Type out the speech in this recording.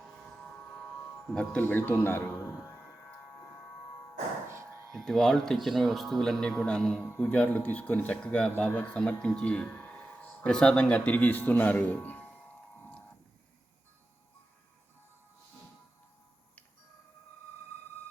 భక్తులు వెళ్తున్నారు. ప్రతి వాళ్ళు తెచ్చిన వస్తువులన్నీ కూడాను పూజారులు తీసుకొని చక్కగా బాబాకు సమర్పించి ప్రసాదంగా తిరిగి ఇస్తున్నారు.